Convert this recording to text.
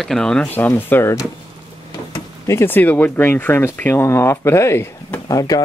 Second owner, so I'm the third. You can see the wood grain trim is peeling off, but hey, I've got